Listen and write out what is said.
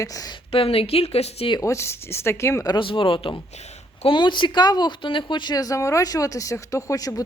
В певної кількості, ось з таким розворотом. Кому цікаво, хто не хоче заморочуватися, хто хоче бути.